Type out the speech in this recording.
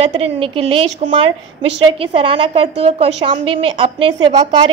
रत्न निखिलेश कुमार मिश्रा की सराहना करते हुए कौशाम्बी में अपने सेवा कार्य।